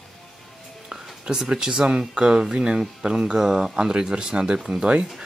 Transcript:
Trebuie să precizăm că vine pe lângă Android versiunea 2.2.